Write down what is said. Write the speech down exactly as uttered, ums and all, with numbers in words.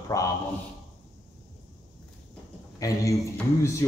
Problem and you've used your